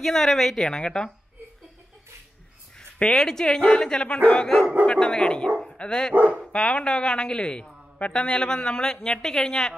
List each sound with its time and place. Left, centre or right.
0.0 s a woman's voice: centre
3.1 s a woman's voice: centre
6.1 s speech: right
6.5 s a woman's voice: centre